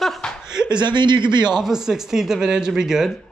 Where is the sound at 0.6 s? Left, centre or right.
Centre.